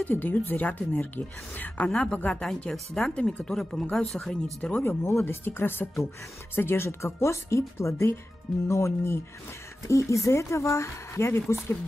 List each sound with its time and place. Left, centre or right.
0.0 s speech: left
1.8 s speech: centre
4.8 s speech: left